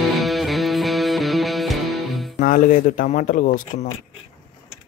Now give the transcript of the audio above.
4-5 టమాటాలు కోసుకుందాం.